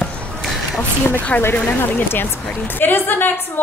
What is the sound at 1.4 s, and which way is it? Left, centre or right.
A woman's voice, left.